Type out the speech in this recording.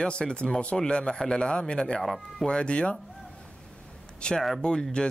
صلة الموصول لا محل لها من الإعراب. وهذه شعب.